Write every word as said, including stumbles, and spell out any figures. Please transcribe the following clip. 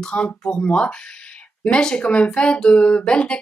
Contrainte pour moi. Mais j'ai quand même fait de belles